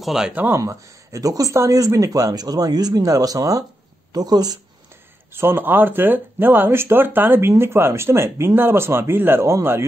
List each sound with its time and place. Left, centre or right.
0.0 s speech: centre
0.3 s speech: right
0.6 s speech: right
4.1 s speech: right
5.3 s speech: right